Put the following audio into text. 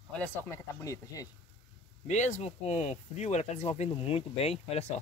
Olha só como é que tá bonita, gente. Mesmo com frio, ela tá desenvolvendo muito bem. Olha só.